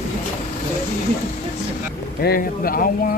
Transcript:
Udah awas.